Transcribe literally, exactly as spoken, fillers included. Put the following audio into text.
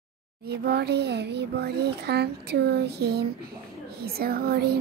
Everybody, everybody come to him. He's a holy.